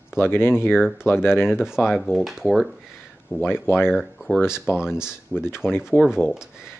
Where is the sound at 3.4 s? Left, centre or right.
Left.